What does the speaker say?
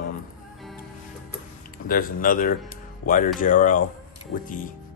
There's another wider JRL with the